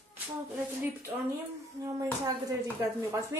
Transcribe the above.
მოკლედ ლიპტონი, რომელიც აგრე რიგად მიყვარს.